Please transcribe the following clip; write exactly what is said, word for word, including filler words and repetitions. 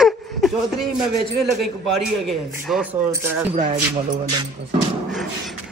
चौधरी मैं बेचने लगे कबाड़ी है दो सौ बनाया जी मतलब वाले।